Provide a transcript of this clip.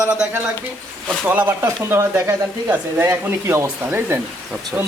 দেখা লাগবে, ওর তলাবারটা সুন্দর হয় দেখাই দেন, ঠিক আছে? এখনই কি অবস্থা দেখছেন? আচ্ছা।